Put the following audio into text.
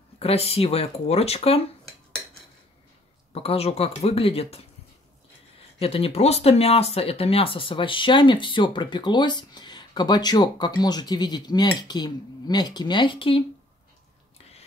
Красивая корочка. Покажу, как выглядит. Это не просто мясо, это мясо с овощами. Все пропеклось. Кабачок, как можете видеть, мягкий, мягкий, мягкий.